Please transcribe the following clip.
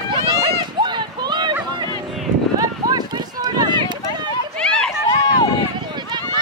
Good push, way to slow her down.